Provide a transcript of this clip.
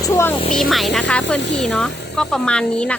ช่วงปีใหม่นะคะ เพื่อนพี่เนาะก็ประมาณนี้นะ